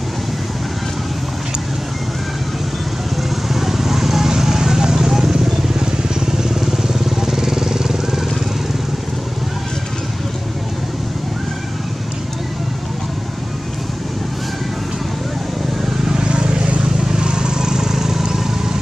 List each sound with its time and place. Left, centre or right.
3.4 s vehicle: centre
6.6 s vehicle: centre
16.1 s vehicle: right